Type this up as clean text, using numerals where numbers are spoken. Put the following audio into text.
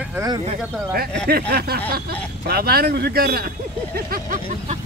പ്രധാന കൃഷിക്കാരനാ.